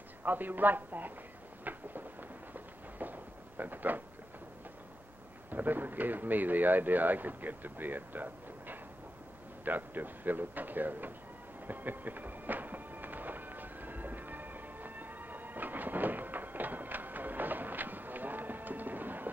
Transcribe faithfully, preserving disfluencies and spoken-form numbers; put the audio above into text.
I'll be right back. A doctor. Whatever gave me the idea I could get to be a doctor? Doctor Philip Carriage.